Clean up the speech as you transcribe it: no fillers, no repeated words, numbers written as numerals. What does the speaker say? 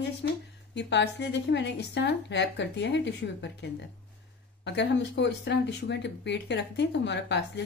इसमें ये पार्सले देखिए मैंने इस तरह रैप कर दिया है टिश्यू पेपर के अंदर। अगर हम इसको इस तरह टिश्यू में लपेट के रख दें तो हमारा पार्सले।